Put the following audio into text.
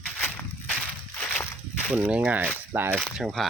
พ่นง่ายๆสไตล์ช่างภาพ